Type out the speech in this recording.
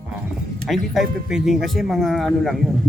Ay, hindi tayo pwedeng kasi mga ano lang yun.